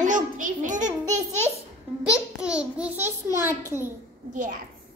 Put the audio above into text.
Look, this is big tree. This is small tree. Yes.